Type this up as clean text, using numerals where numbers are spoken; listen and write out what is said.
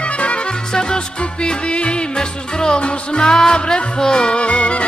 Σαν το σκουπίδι μες στους δρόμους να βρεθώ.